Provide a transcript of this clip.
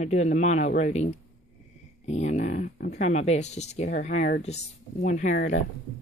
Doing the mono rooting, and I'm trying my best just to get her hair just one hair at a